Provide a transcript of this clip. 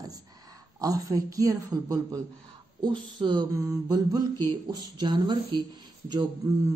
Of a careful बुलबुल, उस बुलबुल के, उस जानवर के जो।